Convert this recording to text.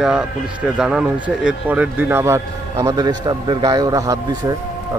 পুলিশকে জানানো হয়েছে। এরপরের দিন আবার আমাদের স্টাফদের গায়ে ওরা হাত দিছে।